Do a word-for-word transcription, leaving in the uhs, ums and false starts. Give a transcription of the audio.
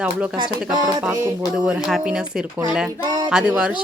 அவ்வளோ கஷ்டத்துக்கு அப்புறம் பார்க்கும்போது ஒரு ஹாப்பினஸ் இருக்கும்ல, அது வருஷம்.